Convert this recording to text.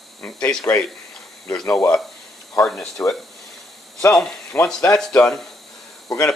It tastes great. There's no hardness to it. So once that's done, we're going to